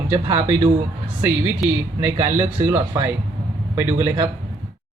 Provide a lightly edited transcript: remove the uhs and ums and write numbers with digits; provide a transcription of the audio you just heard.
ผมจะพาไปดู 4 วิธีในการเลือกซื้อหลอดไฟ ไปดูกันเลยครับ